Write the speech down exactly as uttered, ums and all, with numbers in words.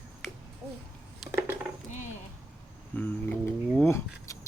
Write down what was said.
อืมโอ้